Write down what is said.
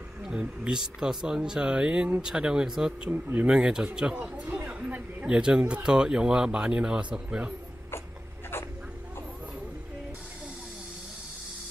미스터 선샤인 촬영에서 좀 유명해졌죠. 예전부터 영화 많이 나왔었고요.